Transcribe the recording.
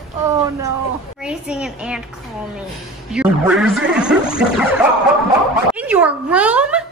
Oh no. Raising an ant colony. You're raising? In your room?